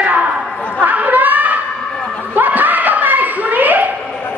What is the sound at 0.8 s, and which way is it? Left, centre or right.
Chatter, right.